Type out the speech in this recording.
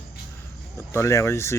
ตอนแรกว่าสิซื้อ